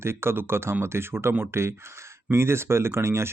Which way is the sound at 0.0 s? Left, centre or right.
Right.